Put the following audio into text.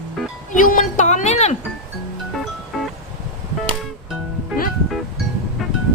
ยุงมันตอมนี่น่ะ